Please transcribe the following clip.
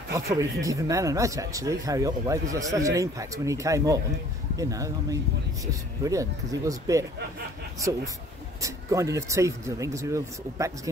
I'd probably even give him man of the match actually, Harry Ottaway, because he had such an impact when he came on. You know, I mean, it's just brilliant because he was a bit sort of grinding of teeth and things because we were sort of backs.